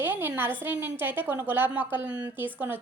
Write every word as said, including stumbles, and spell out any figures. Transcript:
నేను నర్సరీ నుంచి అయితే కొన్ని గులాబీ మొక్కలను తీసుకొని.